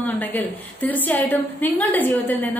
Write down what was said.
ുണ്ടെങ്കിൽ തീർച്ചയായിട്ടും നിങ്ങളുടെ ജീവിതത്തിൽ നിന്ന്.